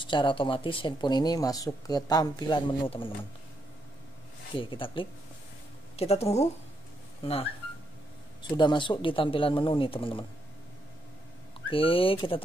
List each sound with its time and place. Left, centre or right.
0.0 s speech: centre
4.6 s speech: left
8.4 s speech: centre
11.7 s speech: left